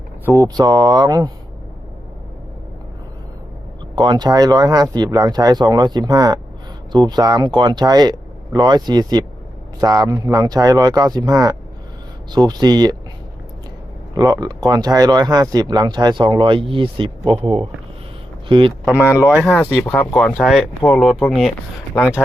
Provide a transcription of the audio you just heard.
สูบสอง ก่อนใช้ 150 หลังใช้ 215 สูบสาม ก่อนใช้ 143 หลังใช้ 195 สูบสี่ ก่อนใช้ 150 หลังใช้ 220 โอ้โห คือประมาณ 150 ครับ ก่อนใช้พวกรถพวกนี้ หลังใช้